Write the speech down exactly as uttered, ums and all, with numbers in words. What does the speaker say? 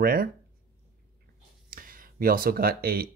Rare. We also got a